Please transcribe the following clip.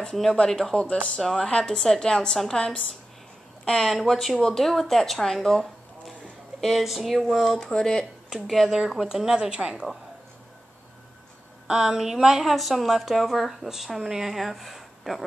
Nobody to hold this, so I have to set it down sometimes. And what you will do with that triangle is you will put it together with another triangle. You might have some left over. This is how many I have. Don't